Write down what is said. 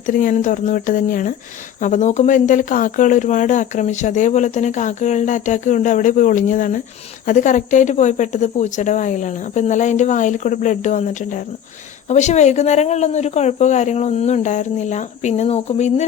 ഞാൻ തുറന്നു വിട്ടത് തന്നെയാണ്. അപ്പോൾ നോക്കുമ്പോൾ എന്തായാലും കാക്കകൾ ഒരുപാട് ആക്രമിച്ചു. അതേപോലെ തന്നെ കാക്കകളുടെ അറ്റാക്ക് കൊണ്ട് അവിടെ പോയി ഒളിഞ്ഞതാണ്. അത് കറക്റ്റായിട്ട് പോയി പെട്ടത് പൂച്ചയുടെ വായിലാണ്. അപ്പോൾ ഇന്നലെ അതിന്റെ വായിൽ കൂടെ ബ്ലഡ് വന്നിട്ടുണ്ടായിരുന്നു. പക്ഷേ വൈകുന്നേരങ്ങളിലൊന്നും ഒരു കുഴപ്പമോ കാര്യങ്ങളോ ഒന്നും ഉണ്ടായിരുന്നില്ല. പിന്നെ നോക്കുമ്പോൾ ഇന്ന്